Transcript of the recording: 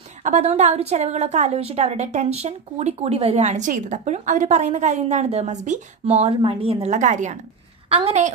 അപ്പോൾ അതുകൊണ്ട് ആ ഒരു ചിലവുകളൊക്കെ ആലോചിച്ചിട്ട് അവരുടെ ടെൻഷൻ കൂടി കൂടി വരികയാണ് ചെയ്തത്. അപ്പോഴും അവർ പറയുന്ന കാര്യം എന്താണ്? There must be more money എന്നുള്ള കാര്യമാണ്. അങ്ങനെ.